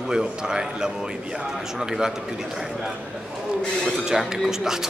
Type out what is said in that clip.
Due o tre lavori inviati, ne sono arrivati più di 30. Questo ci è anche costato.